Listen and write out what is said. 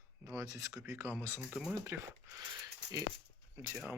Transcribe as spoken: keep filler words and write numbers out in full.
двадцять з копійками сантиметрів і діаметр.